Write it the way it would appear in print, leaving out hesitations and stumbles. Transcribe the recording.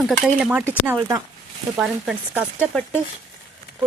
உங்கள் கையில் மாட்டுச்சுன்னா அவள் தான். இப்போ பாருங்க ஃப்ரெண்ட்ஸ், கஷ்டப்பட்டு.